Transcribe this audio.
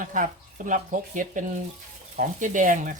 นะครับสำหรับ67เป็นของเจ๊แดงนะ